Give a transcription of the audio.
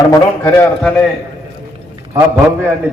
आणि म्हणून खऱ्या अर्थाने हा भव्य आणि